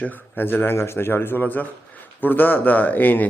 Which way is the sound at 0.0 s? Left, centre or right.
Left.